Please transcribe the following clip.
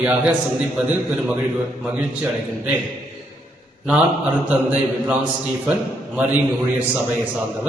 சந்திப்பதில் பெரும் மகிழ்ச்சி அடைகின்றேன். நான் அருத்தந்தை விப்லான் ஸ்டீபன், மரியின் ஊழியர் சபையை சார்ந்தவர்.